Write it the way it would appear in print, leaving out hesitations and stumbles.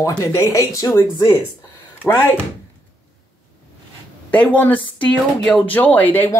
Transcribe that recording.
Morning. They hate you exist, right? They want to steal your joy. They